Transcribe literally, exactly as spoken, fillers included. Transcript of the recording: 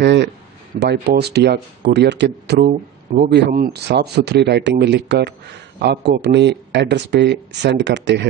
हैं by post या courier के थ्रू, वो भी हम साफ़ सुथरी राइटिंग में लिखकर आपको अपने एड्रेस पे सेंड करते हैं।